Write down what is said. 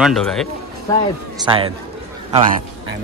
ढोका है सायद। अब।